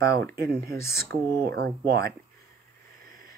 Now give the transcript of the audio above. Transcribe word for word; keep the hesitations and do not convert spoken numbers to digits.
About in his school or what.